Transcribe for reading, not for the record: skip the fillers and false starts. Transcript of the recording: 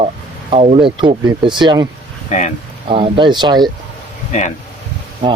เอาเลขธูปนี่ไปเสี่ยง แม่น ได้สร้อย แม่น